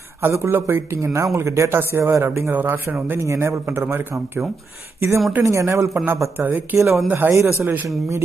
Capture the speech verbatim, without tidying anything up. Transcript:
அதுக்குள்ளே போயிட்டீங்கன்னா உங்களுக்கு டேட்டா சேவர் அப்படிங்கிற ஒரு ஆப்ஷன் வந்து நீங்கள் எனேபிள் பண்ணுற மாதிரி காமிக்கும். இது மட்டும் நீங்கள் எனேபிள் பண்ணால் பத்தாது. கீழே வந்து high resolution media.